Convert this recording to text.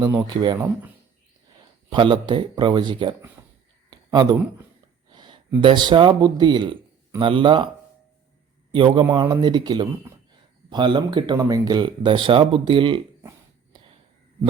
നോക്കി വേണം ഫലത്തെ പ്രവചിക്കാൻ. അതും ദശാബുദ്ധിയിൽ നല്ല യോഗമാണെന്നിരിക്കലും ഫലം കിട്ടണമെങ്കിൽ ദശാബുദ്ധിയിൽ.